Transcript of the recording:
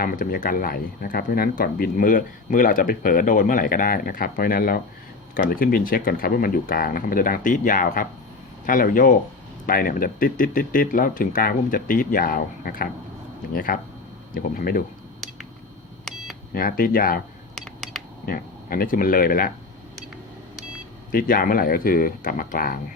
มันจะมีอาการไหลนะครับ เพราะฉะนั้นก่อนบินมือเราจะไปเผลอโดนเมื่อไหร่ก็ได้นะครับ เพราะฉะนั้นแล้วก่อนจะขึ้นบินเช็คก่อนครับว่ามันอยู่กลางนะครับ มันจะดังตีดยาวครับ ถ้าเราโยกไปเนี่ยมันจะติดติดติดติดแล้วถึงกลางปุ๊บมันจะตีดยาวนะครับ อย่างเงี้ยครับ เดี๋ยวผมทำให้ดู นะตีดยาว เนี่ย อันนี้คือมันเลยไปแล้ว ตีดยาวเมื่อไหร่ก็คือกลับมากลาง